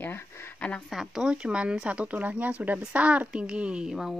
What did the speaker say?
Ya, anak satu, cuman satu tunasnya sudah besar tinggi, mau.